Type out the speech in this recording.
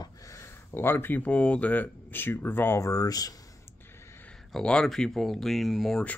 A lot of people that shoot revolvers, a lot of people lean more